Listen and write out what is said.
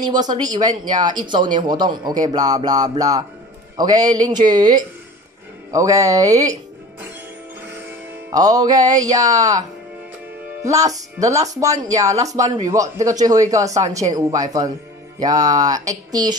Anniversary event 呀，1周年活动，OK，blah blah blah，OK，领取，OK，OK 呀，the last one 呀，last one reward，这个最后一个3500分呀，80。